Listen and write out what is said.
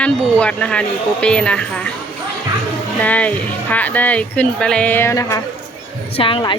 านบวชนะคะนี่โกเป้นะคะ ได้พระได้ขึ้นไปแล้วนะคะ ช้างหลาย